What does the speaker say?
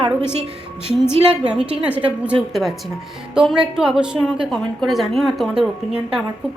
আরও বেশি ঘিঞ্জি লাগবে, আমি ঠিক না সেটা বুঝে উঠতে পারছি না। তোমরা একটু অবশ্যই আমাকে কমেন্ট করে জানিও, আর তোমাদের ওপিনিয়নটা আমার খুব।